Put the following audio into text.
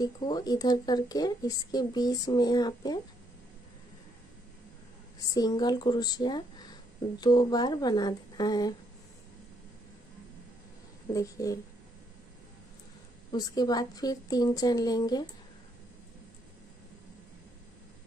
को इधर करके इसके बीच में यहाँ पे सिंगल क्रोशिया दो बार बना देना है। देखिए उसके बाद फिर 3 चैन लेंगे।